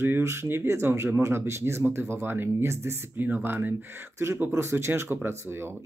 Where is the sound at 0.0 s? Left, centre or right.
Right.